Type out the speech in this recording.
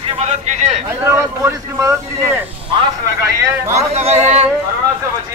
की मदद कीजिए। हैदराबाद पुलिस की मदद कीजिए। मास्क लगाइए, मास्क लगाइए, कोरोना से बचिए।